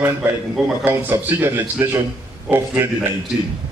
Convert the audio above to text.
By Bungoma County Subsidiary Legislation of 2019.